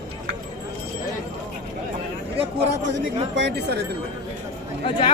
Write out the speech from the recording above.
ఇదే కూర కోసం నీకు 30 అంటే ఇస్తారు ఎద్దులు.